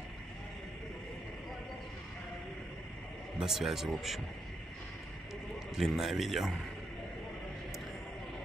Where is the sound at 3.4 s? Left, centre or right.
Centre.